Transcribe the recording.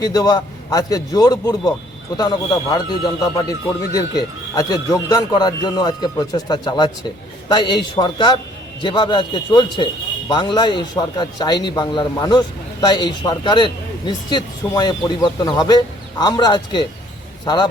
দেওয়া, আজকে জোরপূর্বক কোথাও না কোথাও ভারতীয় জনতা পার্টির কর্মীদেরকে আজকে যোগদান করার জন্য আজকে প্রচেষ্টা চালাচ্ছে। তাই এই সরকার যেভাবে আজকে চলছে বাংলায়, এই সরকার চাইনি বাংলার মানুষ। তাই এই সরকারের নিশ্চিত সময়ে পরিবর্তন হবে। আমরা আজকে সারা